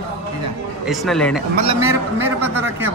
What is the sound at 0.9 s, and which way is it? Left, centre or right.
Speech, centre.